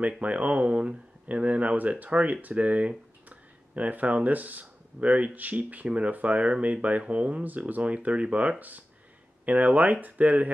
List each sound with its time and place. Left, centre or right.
0.0 s speech: right